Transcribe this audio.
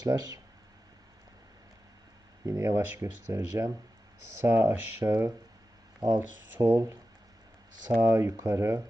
Yine yavaş göstereceğim. Sağ aşağı, alt sol, sağ yukarı.